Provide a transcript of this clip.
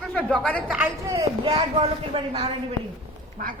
জগারে চাইছে বিরাট বড় লোকের বাড়ি, মহারানী বাড়ি। মা।